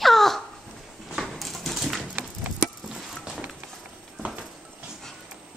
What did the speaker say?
Ja.